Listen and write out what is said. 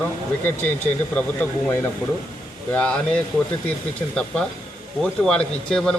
Wicket చేయించేయండి ప్రభుత్వ భూమి అయినప్పుడు అనే కోర్టు తీర్పిచ్చింది తప్ప కోర్టు వాళ్ళకి ఇచ్చేయమని.